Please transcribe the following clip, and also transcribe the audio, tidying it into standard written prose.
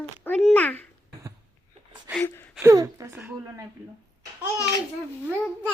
तसं बोलू नाही पिल्लू.